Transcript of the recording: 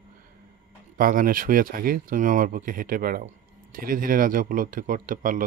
বাগানে শুয়ে থাকি, তুমি আমার বুকে হেঁটে বেড়াও। ধীরে ধীরে রাজা উপলব্ধি করতে পারল।